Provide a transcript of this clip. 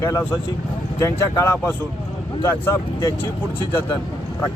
कैलासवासी त्यांच्या काळापासून त्याची पुढची जतन.